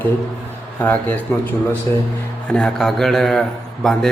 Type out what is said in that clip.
આ ગેસનો ચૂલો છે અને આ કાગળ બાંધેલ.